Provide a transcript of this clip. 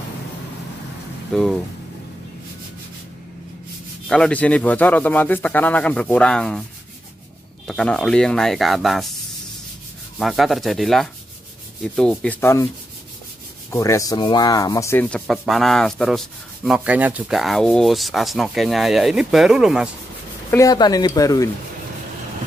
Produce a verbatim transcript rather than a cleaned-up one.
Tuh. Kalau di sini bocor, otomatis tekanan akan berkurang. Tekanan oli yang naik ke atas. Maka terjadilah itu piston gores semua, mesin cepat panas, terus nokenya juga aus, as nokenya ya. Ini baru loh, Mas. Kelihatan ini baru ini.